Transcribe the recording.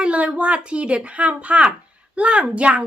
เลยว่าทีเด็ดห้ามพลาด ล่างอย่าง